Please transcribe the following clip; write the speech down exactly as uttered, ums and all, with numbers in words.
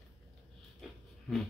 Hmm.